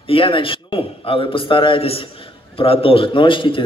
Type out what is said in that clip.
Я начну, а вы постарайтесь продолжить. Но учтите,